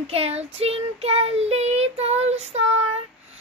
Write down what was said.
Twinkle, twinkle, little star.